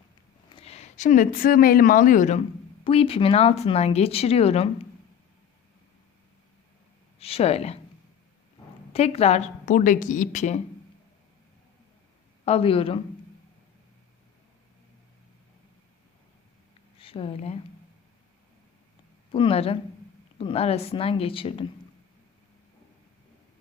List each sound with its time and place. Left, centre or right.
0.5 s speech: left
7.2 s speech: left
8.9 s speech: left
12.5 s speech: left
17.0 s speech: left
19.3 s speech: left